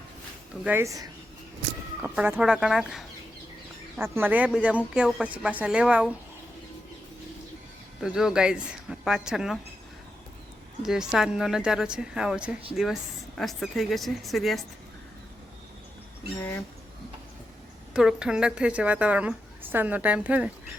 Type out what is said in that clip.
તો ગાઈસ, કપડાં થોડા ઘણા હાથમાં રહ્યા, બીજા મૂકી આવું, પછી પાછા લેવા આવું. તો જો ગાઈઝ, પાછળનો જે સાંજનો નજારો છે આવો છે. દિવસ અસ્ત થઈ ગયો છે, સૂર્યાસ્ત, અને થોડુંક ઠંડક થઈ છે વાતાવરણમાં, સાંજનો ટાઈમ થયો ને.